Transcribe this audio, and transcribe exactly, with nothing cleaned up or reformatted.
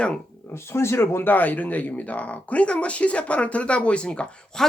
손실을 본다 이런 얘기입니다. 그러니까 뭐 시세판을 들여다보고 있으니까.